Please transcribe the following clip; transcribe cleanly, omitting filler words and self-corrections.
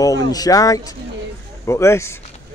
All in shite. But this.